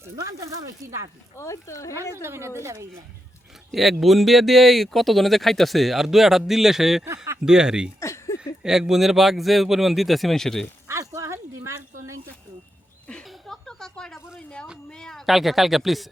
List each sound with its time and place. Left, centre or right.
0.2 s speech: right
1.4 s speech: left
2.2 s speech: right
3.7 s speech: centre
8.0 s a sound: left
8.6 s speech: centre
10.8 s a sound: right
13.5 s a sound: centre
14.8 s speech: centre
15.3 s speech: centre